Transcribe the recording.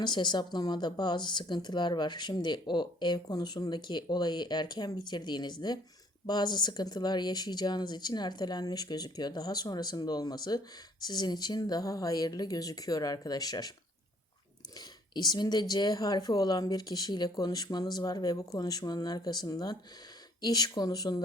Hesaplamada bazı sıkıntılar var. Şimdi o ev konusundaki olayı erken bitirdiğinizde bazı sıkıntılar yaşayacağınız için ertelenmiş gözüküyor. Daha sonrasında olması sizin için daha hayırlı gözüküyor arkadaşlar. İsminde C harfi olan bir kişiyle konuşmanız var ve bu konuşmanın arkasından iş konusunda